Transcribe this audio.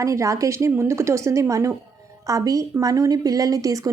అని రాకేష్ని ముందుకు తోస్తుంది మను. అభి మనుని పిల్లల్ని తీసుకుని.